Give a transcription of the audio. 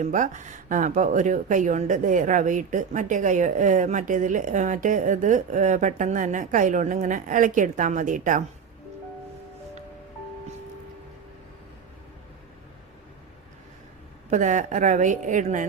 അപ്പോൾ ഒരു കൈ കൊണ്ട് റവയിട്ട് മറ്റേ ഇത് പെട്ടെന്ന് തന്നെ കയ്യിലുകൊണ്ട് ഇങ്ങനെ ഇളക്കിയെടുത്താൽ മതി കേട്ടോ. അപ്പോൾ റവ ഇടുന്നതിന്.